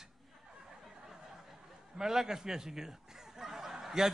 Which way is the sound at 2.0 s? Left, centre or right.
Centre.